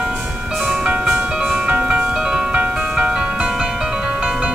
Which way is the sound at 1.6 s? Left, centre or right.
Right.